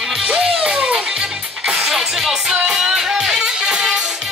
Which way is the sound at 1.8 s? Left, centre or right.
Centre.